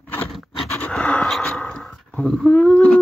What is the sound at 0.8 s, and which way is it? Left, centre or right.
Pant, centre.